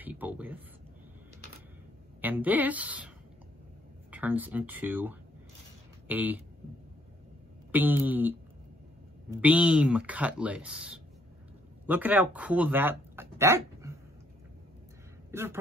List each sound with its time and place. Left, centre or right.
0.0 s a sound: centre
2.2 s a woman's voice: centre
4.1 s speech: centre
7.7 s speech: centre
15.3 s a man's voice: centre